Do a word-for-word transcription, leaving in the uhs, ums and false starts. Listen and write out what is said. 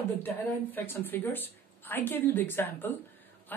The data and facts and figures. I gave you the example.